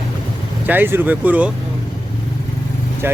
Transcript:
40 रुपये पुरो.